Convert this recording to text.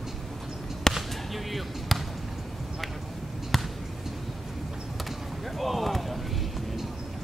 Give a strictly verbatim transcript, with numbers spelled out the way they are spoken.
You, you.